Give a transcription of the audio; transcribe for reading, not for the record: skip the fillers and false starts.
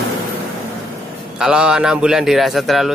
Kalau 6 bulan dirasa terlalu